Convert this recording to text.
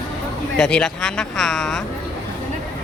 เดี๋ยวทีละท่านนะคะ